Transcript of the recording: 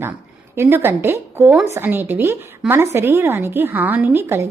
ఎందుకంటే కోన్స్ అనేటివి మన శరీరానికి హానిని.